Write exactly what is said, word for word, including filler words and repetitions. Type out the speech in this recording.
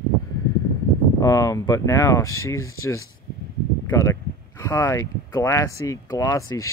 Um, but now she's just got a high, glassy, glossy.